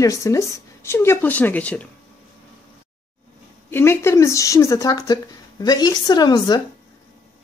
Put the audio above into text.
Şimdi yapılışına geçelim. İlmeklerimizi şişimize taktık ve ilk sıramızı